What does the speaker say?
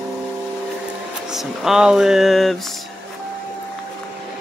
Some olives.